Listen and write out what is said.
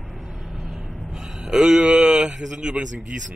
Wir sind übrigens in Gießen.